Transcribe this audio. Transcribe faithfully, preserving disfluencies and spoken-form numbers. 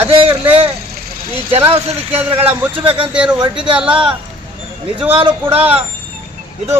ಅದೇ ಇರಲಿ, ಈ ಜನೌಷಧಿ ಕೇಂದ್ರಗಳ ಮುಚ್ಚಬೇಕಂತ ಏನು ಹೊರಟಿದೆ ಅಲ್ಲ, ನಿಜವಾಗ್ಲೂ ಕೂಡ ಇದು.